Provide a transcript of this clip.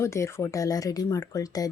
ದೇವ್ರ ಫೋಟೋ ಎಲ್ಲ ರೆಡಿ ಮಾಡ್ಕೊಳ್ತಾ.